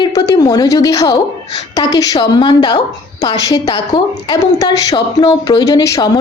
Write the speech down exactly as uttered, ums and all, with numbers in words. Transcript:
প্রতি মনোযোগী হও, তাকে সম্মান দাও, পাশে থাকো এবং তার স্বপ্ন ও প্রয়োজনে সমর্থন।